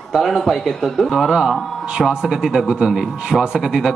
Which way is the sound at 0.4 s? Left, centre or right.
Centre.